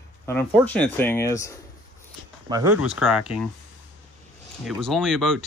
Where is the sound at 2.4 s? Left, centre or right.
Centre.